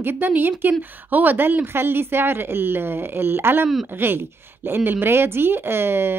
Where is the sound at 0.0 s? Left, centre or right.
Right.